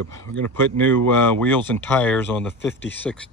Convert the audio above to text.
We're going to put new wheels and tires on the 56